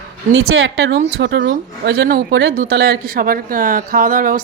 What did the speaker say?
নিচে একটা রুম, ছোট রুম, ওই জন্য উপরে দোতলায় আর কি সবার খাওয়া দাওয়ার ব্যবস্থা।